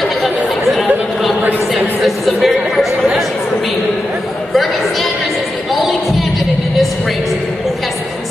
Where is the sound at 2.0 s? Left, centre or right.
Centre.